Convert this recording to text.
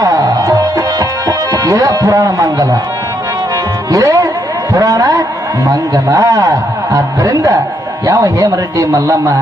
ಇದೇ ಪುರಾಣ ಮಂಗಲ, ಇದೇ ಪುರಾಣ ಮಂಗಲ. ಆದ್ದರಿಂದ ಯಾವ ಹೇಮರೆಡ್ಡಿ ಮಲ್ಲಮ್ಮ.